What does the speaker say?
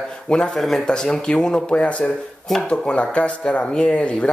Una fermentación que uno puede hacer junto con la cáscara, miel y